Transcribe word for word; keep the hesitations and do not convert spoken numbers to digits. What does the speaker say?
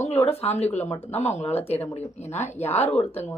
அவங்களோட ஃபேமிலிக்குள்ளே மட்டும்தான் அவங்களால தேட முடியும். ஏன்னா யார் ஒருத்தவங்க.